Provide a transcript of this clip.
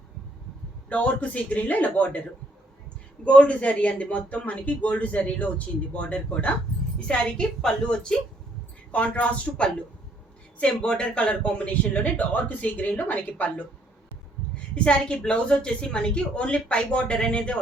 Dark sea green లో ఇలా border, gold zari అండి. మొత్తం మనకి గోల్డ్ జరీలో వచ్చింది బార్డర్ కూడా. ఈ శారీకి పళ్ళు వచ్చి కాంట్రాస్ట్ పళ్ళు, same border colour combination లోనే dark sea green లో మనకి పళ్ళు. ఈ శారీకి బ్లౌజ్ వచ్చేసి మనకి ఓన్లీ పై బార్డర్ అనేది.